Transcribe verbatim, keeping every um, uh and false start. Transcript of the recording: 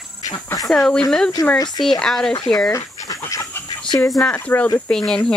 So we moved Mercy out of here. She was not thrilled with being in here.